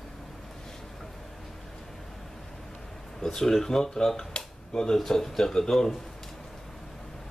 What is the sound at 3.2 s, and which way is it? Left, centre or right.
Speech, centre.